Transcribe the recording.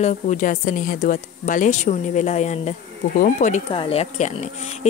පූජාසනය හැදුවත් බලය ශූන්‍ය වෙලා යන්න බොහෝම පොඩි කාලයක් යන්නේ.